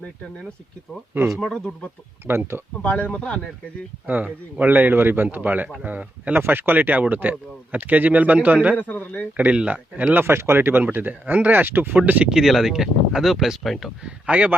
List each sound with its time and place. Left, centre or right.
1.4 s speech: centre
2.2 s speech: right
2.8 s speech: centre
4.0 s speech: centre
8.8 s a man's voice: left
9.4 s speech: centre
12.3 s speech: centre
14.3 s speech: centre